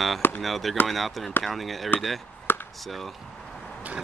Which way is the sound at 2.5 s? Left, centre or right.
Left.